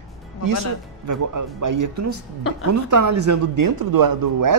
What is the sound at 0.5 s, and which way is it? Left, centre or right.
Speech, right.